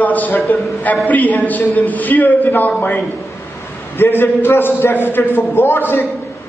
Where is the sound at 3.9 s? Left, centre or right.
Left.